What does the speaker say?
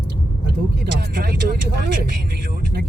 আদৌ কি রাস্তাটা তৈরি হবে নাকি?